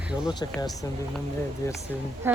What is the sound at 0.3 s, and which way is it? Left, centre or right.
Speech, centre.